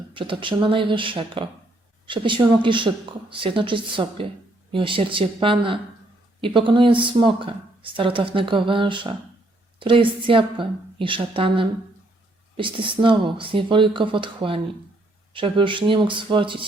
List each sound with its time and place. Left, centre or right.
0.1 s speech: centre